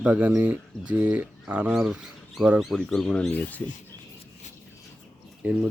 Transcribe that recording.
বাগানে যে আনার করার পরিকল্পনা নিয়েছি, এর মধ্যে।